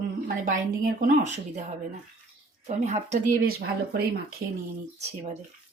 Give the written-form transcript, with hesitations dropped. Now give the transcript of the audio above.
মানে বাইন্ডিংয়ের কোনো অসুবিধা হবে না। তো আমি হাতটা দিয়ে বেশ ভালো করেই মাখিয়ে নিয়ে নিচ্ছি এবারে।